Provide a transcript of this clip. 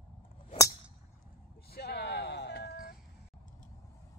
Good shot.